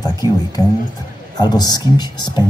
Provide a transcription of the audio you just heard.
Taki weekend albo z kimś spędzić.